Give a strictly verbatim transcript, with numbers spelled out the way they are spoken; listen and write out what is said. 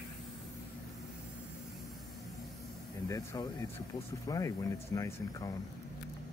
And that's how it's supposed to fly when it's nice and calm.